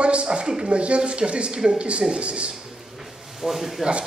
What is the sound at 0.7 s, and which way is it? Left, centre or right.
Speech, right.